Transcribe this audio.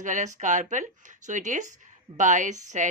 Well as carpel. So it is bisexual.